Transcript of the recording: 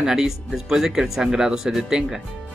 Nariz después de que el sangrado se detenga.